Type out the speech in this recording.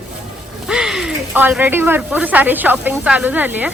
Already भरपूर सारी shopping चालू झाली आहे.